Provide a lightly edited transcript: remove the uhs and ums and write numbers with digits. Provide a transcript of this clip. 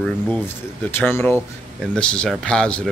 Removed the terminal, and this is our positive.